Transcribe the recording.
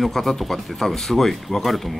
の方とかって多分すごいわかると思う。